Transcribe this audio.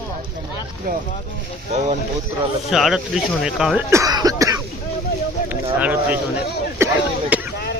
પવન પુત્ર. 3751, 3700.